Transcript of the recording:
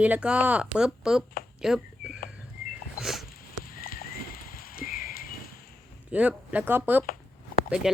แล้วก็ปึ๊บปึ๊บปึ๊บ ปึ๊บแล้วก็ปึ๊บ เป็นไง